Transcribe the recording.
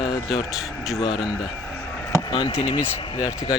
4 civarında. Antenimiz vertikal.